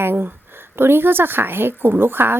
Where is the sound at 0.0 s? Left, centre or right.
Right.